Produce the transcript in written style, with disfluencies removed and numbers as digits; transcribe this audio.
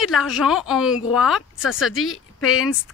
De l'argent en hongrois, ça se dit pénzt.